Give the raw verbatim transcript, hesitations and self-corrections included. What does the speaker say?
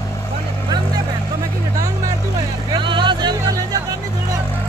बंदे बहन तो मैं की डांग मार दूंगा यार। फिर तो ले जा करनी थोड़ा।